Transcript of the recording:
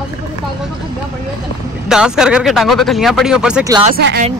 Dance कर करके टांगों पे खलियां पड़ी, ऊपर से क्लास है एंड।